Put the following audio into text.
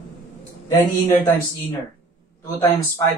Then inner times inner. 2 times 5.